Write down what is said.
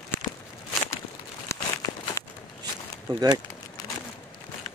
Bugart.